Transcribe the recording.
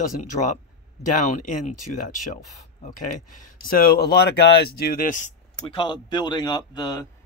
Doesn't drop down into that shelf, okay? So a lot of guys do this. We call it building up the